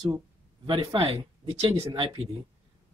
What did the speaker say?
To verify the changes in IPD,